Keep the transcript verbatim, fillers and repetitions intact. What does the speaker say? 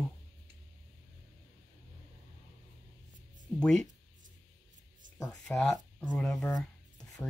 Weight or fat or whatever, the free.